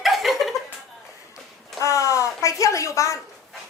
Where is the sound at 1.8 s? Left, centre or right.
Left.